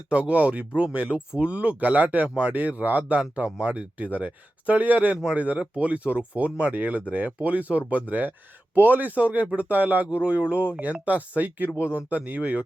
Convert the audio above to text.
ತಗೋ ಅವರಿಬ್ರು ಮೇಲೂ ಫುಲ್ಲು ಗಲಾಟೆ ಮಾಡಿ ರಾದ್ಧಾಂತ ಮಾಡಿಟ್ಟಿದ್ದಾರೆ. ಸ್ಥಳೀಯರು ಏನು ಮಾಡಿದ್ದಾರೆ, ಪೊಲೀಸರು ಫೋನ್ ಮಾಡಿ ಹೇಳಿದ್ರೆ ಪೊಲೀಸವ್ರು ಬಂದರೆ ಪೊಲೀಸವ್ರಿಗೆ ಬಿಡ್ತಾ ಇಲ್ಲ ಗುರು ಇವಳು. ಎಂಥ ಸೈಕ್ ಇರ್ಬೋದು ಅಂತ ನೀವೇ.